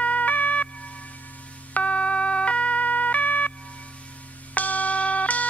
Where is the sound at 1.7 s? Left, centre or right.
Left.